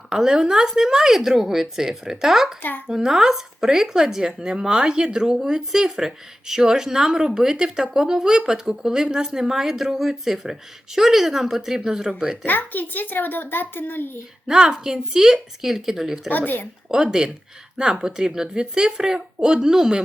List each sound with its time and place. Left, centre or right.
0.1 s speech: centre
2.6 s speech: left
2.8 s speech: centre
12.5 s a child's voice: left
14.4 s speech: centre